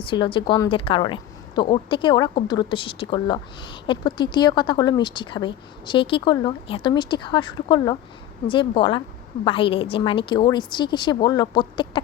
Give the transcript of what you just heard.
ছিল যে গন্ধের কারণে, তো ওর থেকে ওরা খুব দূরত্ব সৃষ্টি করলো। এরপর তৃতীয় কথা হলো মিষ্টি খাবে। সে কী করলো, এত মিষ্টি খাওয়া শুরু করলো যে বলার বাইরে, যে মানে কি ওর স্ত্রীকে সে বললো প্রত্যেকটা।